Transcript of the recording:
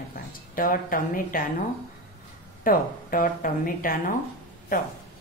5. ટ ટમેટાનો ટ, ટ ટમેટાનો ટ.